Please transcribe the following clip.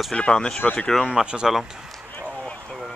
Filip Anic, vad tycker du om matchen så här långt? Ja, det var